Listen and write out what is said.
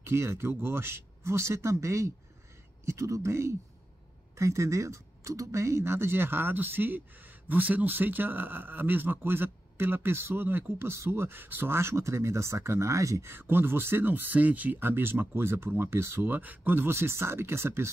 Queira, que eu goste. Você também. E tudo bem. Tá entendendo? Tudo bem, nada de errado se você não sente a mesma coisa pela pessoa, não é culpa sua. Só acho uma tremenda sacanagem quando você não sente a mesma coisa por uma pessoa, quando você sabe que essa pessoa